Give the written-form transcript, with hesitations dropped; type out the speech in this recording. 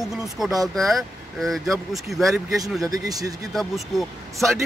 Google उसको डालता है, जब उसकी वेरिफिकेशन हो जाती है किसी चीज़ की, तब उसको।